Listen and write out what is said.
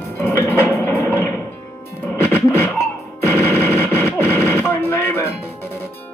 Mein Leben!